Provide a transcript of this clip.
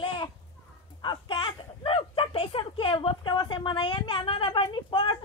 Alcatra. Não, tá pensando que eu vou ficar uma semana aí, a minha nora vai me pôr.